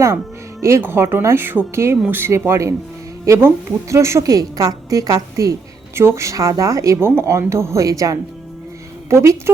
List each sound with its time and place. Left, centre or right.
0.6 s speech: right
4.3 s a woman's voice: right
5.9 s speech: right
6.3 s a woman's voice: right